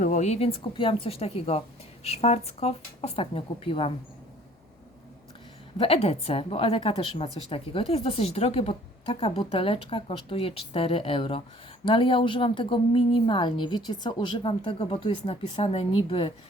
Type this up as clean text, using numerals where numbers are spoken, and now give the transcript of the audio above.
Było jej, więc kupiłam coś takiego. Schwarzkopf ostatnio kupiłam w Edece, bo Edeka też ma coś takiego. I to jest dosyć drogie, bo taka buteleczka kosztuje 4 euro. No ale ja używam tego minimalnie. Wiecie co? Używam tego, bo tu jest napisane niby